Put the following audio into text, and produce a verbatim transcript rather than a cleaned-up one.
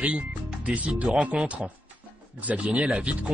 Des sites de rencontres. Xavier Niel a vite